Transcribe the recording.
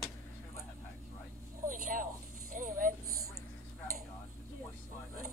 Holy cow. Anyway.